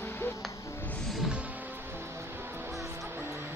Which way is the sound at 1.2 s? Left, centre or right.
Centre.